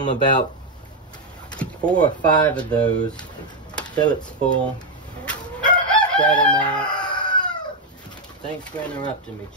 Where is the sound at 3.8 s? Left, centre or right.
Centre.